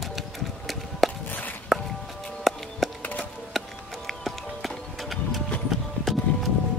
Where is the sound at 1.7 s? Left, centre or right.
Centre.